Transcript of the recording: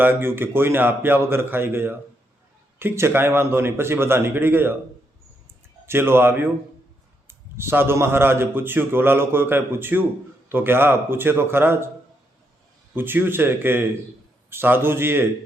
લાગ્યું કે કોઈને આપ્યા વગર ખાઈ ગયા. ઠીક છે, કાંઈ વાંધો નહીં. પછી બધા નીકળી ગયા. ચેલો આવ્યો. સાધુ મહારાજે પૂછ્યું કે ઓલા લોકોએ કાંઈ પૂછ્યું? તો કે હા, પૂછે તો ખરા જ. પૂછ્યું છે કે સાધુજીએ.